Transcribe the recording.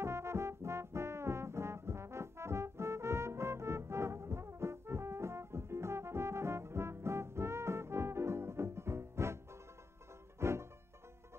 (no speech)